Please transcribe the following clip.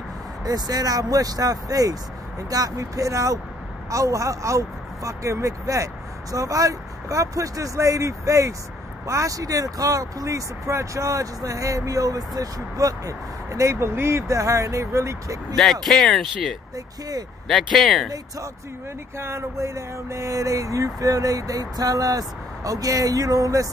And said I mushed her face and got me put out fucking McVet. So if I push this lady face, why she didn't call the police to press charges and hand me over central booking? And they believed in her and they really kicked me out. That Karen shit. They care. That Karen. And they talk to you any kind of way down there. You feel they tell us, oh yeah, you don't listen.